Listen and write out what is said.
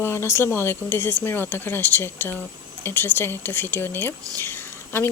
আসসালামু আলাইকুম, this is me Ratna Khan. আসছি একটা ইন্টারেস্টিং একটা ভিডিও নিয়ে। আমি।